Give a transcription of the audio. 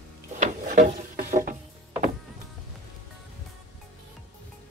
(no speech)